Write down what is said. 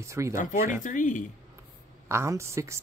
3 though. I'm 43. I'm 60.